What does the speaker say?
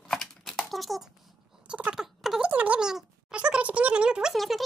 Пирожки эти. Что-то как-то подозрительно бледные они. Прошло, короче, примерно минут 8, я смотрю,